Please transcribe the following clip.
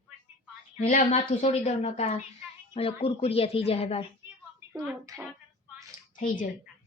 ને લાવ માથું છોડી દઉં, નકા ઓલો કુરકુરિયા થઈ જાય બાર. નો થાય. થઈ જાય.